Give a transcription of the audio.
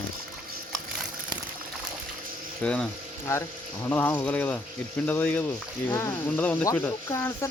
ಸರಿನಾ? ಯಾರು? ಹೊಂಡದ ಹಾವು ಹೋಗಲಾಗ್ಯದ. ಇಟ್ ಪಿಂಡ ಅದ ಈಗ ಅದು. ಈಗ ಗುಂಡದ 1 ಫೀಟ್. ಕಾಣಿಸಲ್ಲ.